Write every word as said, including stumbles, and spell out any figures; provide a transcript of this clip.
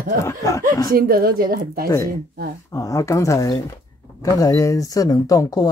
新的都觉得很担心。嗯。啊啊，刚才刚才设冷冻库。